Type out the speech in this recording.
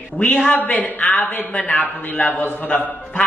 We have been avid Monopoly levels for the